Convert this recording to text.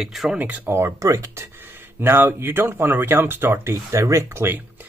Electronics are bricked. Now, you don't want to jumpstart it directly.